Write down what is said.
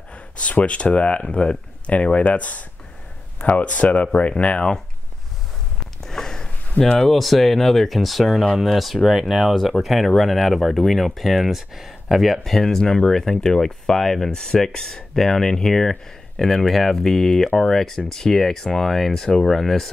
switch to that. But anyway, that's how it's set up right now. Now I will say another concern on this right now is that we're kind of running out of Arduino pins. I've got pins number, I think they're like 5 and 6 down in here. And then we have the RX and TX lines over on this